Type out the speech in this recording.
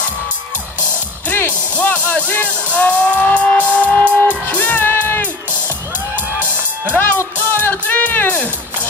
3, 2, 1, окей! Раунд номер 3!